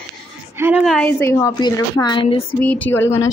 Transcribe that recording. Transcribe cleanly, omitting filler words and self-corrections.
Hello guys, I hope you're fine. In this video I'm gonna